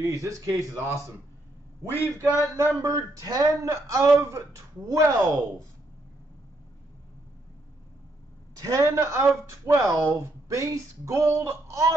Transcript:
Jeez, this case is awesome. We've got number 10 of 12. 10 of 12 base gold.